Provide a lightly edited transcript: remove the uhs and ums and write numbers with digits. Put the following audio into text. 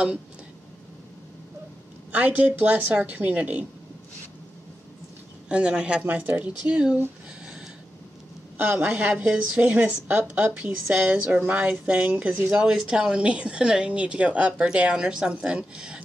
I did bless our community. And then I have my 32. I have his famous up, up, he says, or my thing, because he's always telling me that I need to go up or down or something.